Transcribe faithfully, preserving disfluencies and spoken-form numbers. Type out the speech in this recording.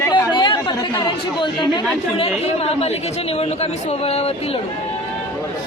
ते पत्रकारांशी बोलताना की पुण्यातली महापालिकेच्या निवडणूक आम्ही स्वबळावरती लढू.